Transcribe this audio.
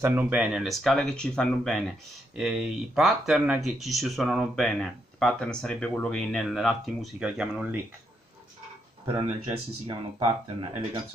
Stanno bene, le scale che ci fanno bene, i pattern che ci suonano bene. Il pattern sarebbe quello che nell'arte musica chiamano lick, però nel jazz si chiamano pattern e le canzoni.